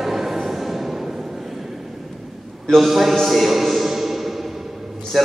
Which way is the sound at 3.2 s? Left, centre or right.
Centre.